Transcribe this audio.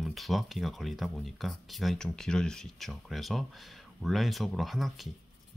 두 학기가 걸리다 보니까 기간이 좀 길어질 수 있죠. 그래서 온라인 수업으로 한 학기.